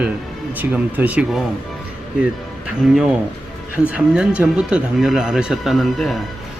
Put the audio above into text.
지금 드시고 이 당뇨 한 3년 전부터 당뇨를 앓으셨다는데.